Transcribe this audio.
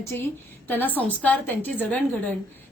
त्यांना संस्कार, त्यांची जडणघडण.